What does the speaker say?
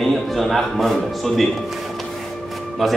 Aprisionar manga, sode. Nós